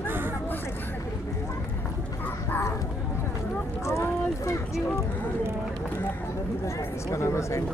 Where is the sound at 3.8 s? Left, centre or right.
Left.